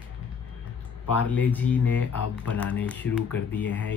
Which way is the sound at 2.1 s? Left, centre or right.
Left.